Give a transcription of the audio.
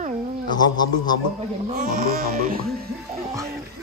เอาหอมหอมบึ้งหอมบึ้งหอมบึ้งหอมบึ้ง